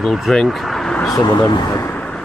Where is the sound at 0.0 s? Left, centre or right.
Centre.